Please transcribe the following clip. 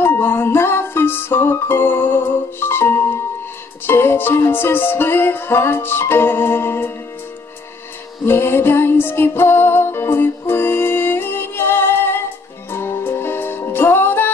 Na wysokości, dziecięcy słychać śpiew. Niebiański pokój płynie do.